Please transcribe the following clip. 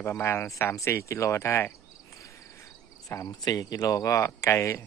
ประมาณ 3-4 กิโลได้ 3-4 กิโลก็ไกล